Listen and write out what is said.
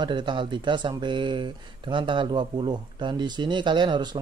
Dari tanggal 3 sampai dengan tanggal 20. Dan di sini kalian harus